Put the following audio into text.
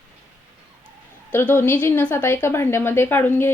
तर दोन्ही जिन्नस आता एका भांड्यामध्ये काढून घ्यायचे.